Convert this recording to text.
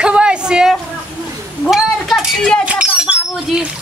देखबै से घोरि कऽ पियै छै एकर बाबूजी।